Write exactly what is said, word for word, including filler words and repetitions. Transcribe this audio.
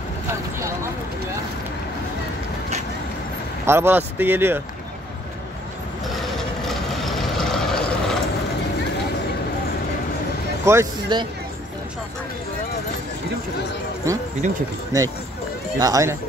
Araba lastikte geliyor. Koy siz de. Video mu çekiyorsun? Hı? Video mu çekiyorsun? Ne? Ha, aynen.